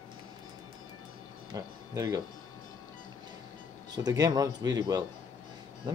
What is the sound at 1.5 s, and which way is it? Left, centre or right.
Speech, centre.